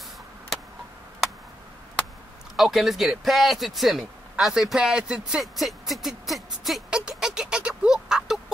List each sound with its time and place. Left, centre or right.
2.5 s speech: centre